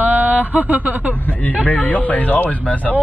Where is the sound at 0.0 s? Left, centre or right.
Right.